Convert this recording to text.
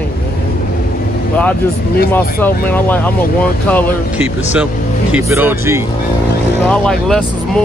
Man. But I just, me, myself, man, I'm a one color. Keep it simple. Keep it OG. You know, I like less is more.